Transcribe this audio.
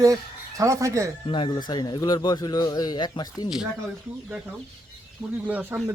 ছাড়া থাকে? না, এগুলো ছাড়ি না। এগুলোর বয়স হলো এই 1 মাস 3 দিন। দেখাও একটু, দেখাও মুরগিগুলো সামনে।